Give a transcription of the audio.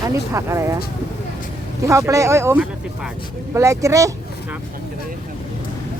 อันนี้ผักอะไรอะ ที่เขาแปลอ้อยอม มัดละ10 บาท แปลเจเร ครับ